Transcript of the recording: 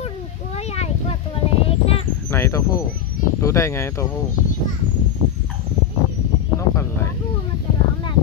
ตัวใหญ่กว่าตัวเล็กนะ ไหนตัวผู้ รู้ได้ไงตัวผู้ นกอะไร ผู้มันจะร้องแบบ